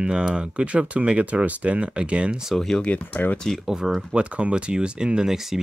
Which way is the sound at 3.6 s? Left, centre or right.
Centre.